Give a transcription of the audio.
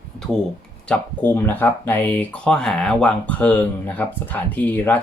ถูกจับกุมนะครับในข้อหาวางเพลิงนะครับสถานที่รา